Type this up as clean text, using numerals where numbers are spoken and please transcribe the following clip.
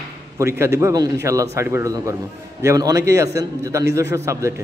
পরীক্ষা দিব এবং ইনশাআল্লাহ সার্টিফিকেট অর্জন করবো। যেমন অনেকেই আছেন যে তার নিজস্ব সাবজেক্টে।